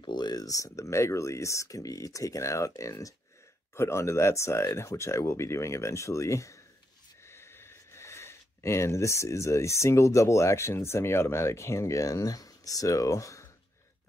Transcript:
Is the mag release can be taken out and put onto that side, which I will be doing eventually. And this is a single double action semi-automatic handgun. So